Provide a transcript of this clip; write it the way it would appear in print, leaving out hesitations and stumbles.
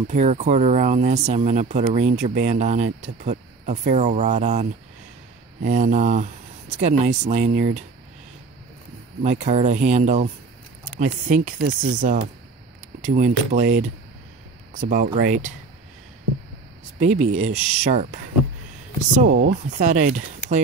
Paracord around this. I'm going to put a ranger band on it to put a ferro rod on. And it's got a nice lanyard, micarta handle. I think this is a 2-inch blade. Looks about right. This baby is sharp. So I thought I'd play.